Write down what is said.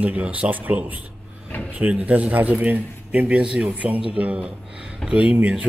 那个 soft close，所以呢，但是它这边边边是有装这个隔音棉，所以。